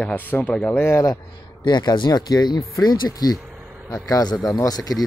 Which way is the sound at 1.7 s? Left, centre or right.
Left.